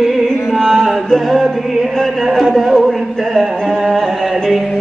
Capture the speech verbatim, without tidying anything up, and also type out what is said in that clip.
عذابي أنا أنا قلتها لك.